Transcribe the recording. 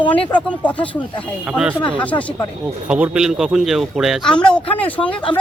অনেক রকম কথা শুনতে হয়, অনেক সময় হাসাহাসি করে। ও খবর পেলেন কখন যে ও পড়ে আছে? আমরা ওখানে সঙ্গে আমরা।